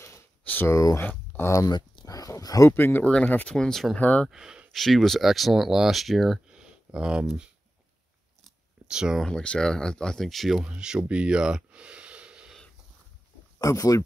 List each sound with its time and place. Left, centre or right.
0.4 s a sound: left
1.4 s speech: left
1.7 s a sound: left
2.7 s speech: left
3.4 s speech: centre
3.9 s speech: centre
4.3 s speech: centre
4.7 s speech: centre
6.5 s a sound: centre
8.8 s speech: centre
9.2 s speech: centre
10.6 s speech: centre
13.6 s speech: left